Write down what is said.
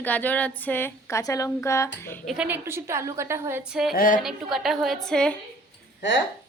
গাজর আছে, কাঁচা লঙ্কা, এখানে একটু একটু আলু কাটা হয়েছে, এখানে একটু কাটা হয়েছে। হ্যাঁ।